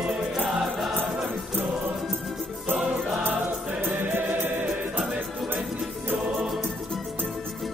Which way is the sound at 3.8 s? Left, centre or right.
Right.